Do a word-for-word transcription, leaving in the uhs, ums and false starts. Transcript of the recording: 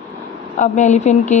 अब मैं एलिफेंट के।